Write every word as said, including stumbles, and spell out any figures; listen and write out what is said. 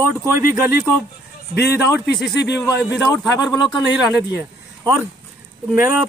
Road, कोई भी गली को without P C C, without fibre block का नहीं रहने दिए। और मेरा।